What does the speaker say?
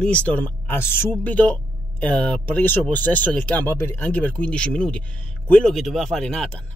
Lindstrom ha subito preso possesso del campo anche per 15 minuti, quello che doveva fare Nathan.